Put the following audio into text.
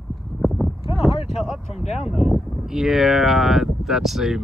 Kind of hard to tell up from down though. Yeah, that's a